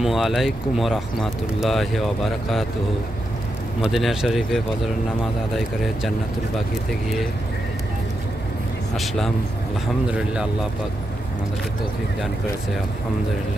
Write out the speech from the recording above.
আলাইকুম রহমতুল্লাহ বারাকাতুহু। মদিনা শরীফে ফজরের নামাজ আদায় করে জান্নাতুল বাকিতে গিয়ে আসলাম। আলহামদুলিল্লাহ, আল্লাহ পাক আমাদেরকে তৌফিক দান করেছে, আলহামদুলিল্লাহ।